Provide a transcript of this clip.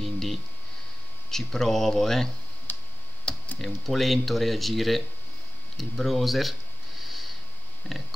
Quindi ci provo, eh. È un po' lento reagire il browser. Ecco.